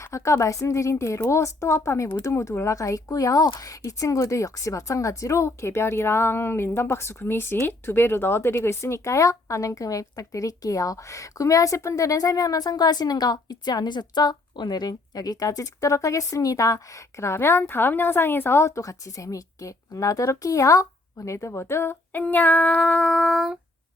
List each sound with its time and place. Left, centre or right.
0.0 s speech: left; by 23.5 s centre